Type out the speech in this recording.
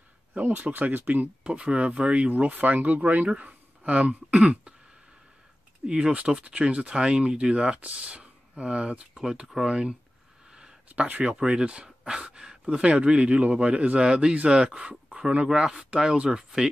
It almost looks like it's been put through a very rough angle grinder. Usual stuff to change the time, you do that. To pull out the crown. It's battery operated. But the thing I really do love about it is these chronograph dials are fake.